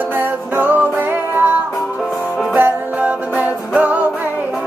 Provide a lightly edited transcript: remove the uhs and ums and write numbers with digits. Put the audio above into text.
And there's no way out. You fell in love and there's no way.